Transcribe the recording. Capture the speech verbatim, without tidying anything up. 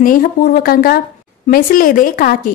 స్నేహపూర్వకంగా మెసిలేదే కాకి.